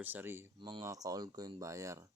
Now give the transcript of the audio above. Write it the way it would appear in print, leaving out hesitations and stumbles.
Anniversary, mga ka-altcoin buyer.